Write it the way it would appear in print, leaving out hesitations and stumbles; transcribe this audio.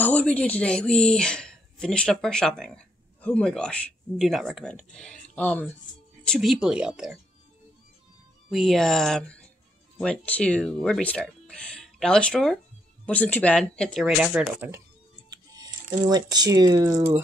What did we do today? We finished up our shopping. Oh my gosh, do not recommend. Too peoply out there. We went to, where'd we start? Dollar store. Wasn't too bad. Hit there right after it opened. Then we went to